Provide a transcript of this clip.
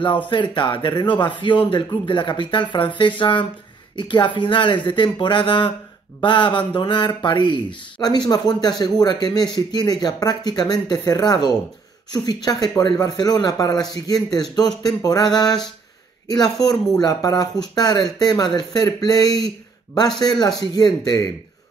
La oferta de renovación del club de la capital francesa y que a finales de temporada va a abandonar París. La misma fuente asegura que Messi tiene ya prácticamente cerrado su fichaje por el Barcelona para las siguientes dos temporadas y la fórmula para ajustar el tema del fair play va a ser la siguiente.